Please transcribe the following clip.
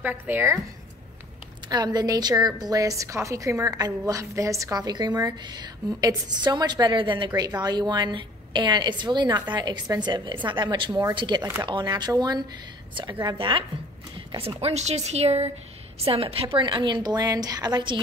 Back there, the NatureBliss coffee creamer. I love this coffee creamer. It's so much better than the Great Value one, and it's really not that expensive. It's not that much more to get like the all natural one. So I grabbed that. Got some orange juice here, some pepper and onion blend. I like to